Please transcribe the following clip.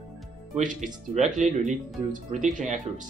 which is directly related to the prediction accuracy.